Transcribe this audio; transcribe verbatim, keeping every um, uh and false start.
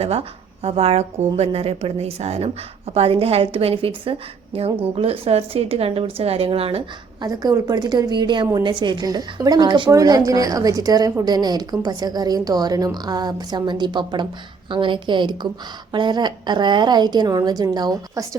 അഥവാ വാഴക്കൂമ്പ് എന്നറിയപ്പെടുന്ന ഈ സാധനം. അപ്പോൾ അതിന്റെ ഹെൽത്ത് ബെനിഫിറ്റ്സ് ഞാൻ ഗൂഗിൾ സെർച്ച് ചെയ്തിട്ട് കണ്ടുപിടിച്ച കാര്യങ്ങളാണ്. അതൊക്കെ ഉൾപ്പെടുത്തിയിട്ട് ഒരു വീഡിയോ ഞാൻ മുന്നേ ചെയ്തിട്ടുണ്ട്. ഇവിടെ മിക്കപ്പോഴും ലഞ്ചിന് വെജിറ്റേറിയൻ ഫുഡ് തന്നെ ആയിരിക്കും. പച്ചക്കറിയും തോരനും ചമ്മന്തി, പപ്പടം അങ്ങനെയൊക്കെ ആയിരിക്കും. വളരെ റെയറായിട്ട് നോൺ വെജ് ഉണ്ടാവും. ഫസ്റ്റ്.